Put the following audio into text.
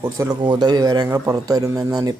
കുറിച്ചുള്ള കൂടുതൽ വിവരങ്ങൾ പുറത്തുവരുമെന്നാണ്.